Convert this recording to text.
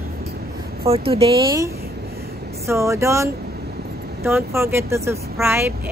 For today. So don't forget to subscribe.